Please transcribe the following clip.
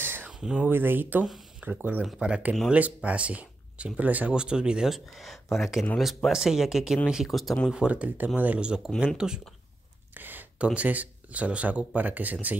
Un nuevo videíto, recuerden, para que no les pase. Siempre les hago estos videos para que no les pase, ya que aquí en México está muy fuerte el tema de los documentos. Entonces se los hago para que se enseñen.